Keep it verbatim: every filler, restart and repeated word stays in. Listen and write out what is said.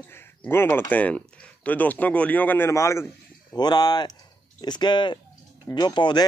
गुण बढ़ते हैं। तो दोस्तों गोलियों का निर्माण हो रहा है। इसके जो पौधे।